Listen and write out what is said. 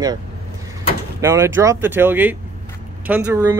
There. Now when I drop the tailgate, tons of room.